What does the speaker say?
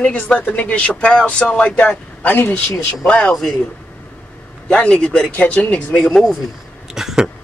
Niggas let the nigga Chappelle something like that. I need to see a Shablow video. Y'all niggas better catch them niggas make a movie.